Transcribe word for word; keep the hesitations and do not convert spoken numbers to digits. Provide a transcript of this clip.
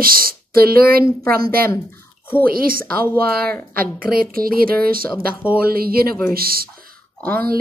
To learn from them who is our a great leaders of the whole universe. Only.